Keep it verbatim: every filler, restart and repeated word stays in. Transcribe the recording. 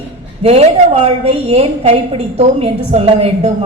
வேத வாழ்வை ஏன் கைப்பிடித்தோம் என்று சொல்ல வேண்டும்.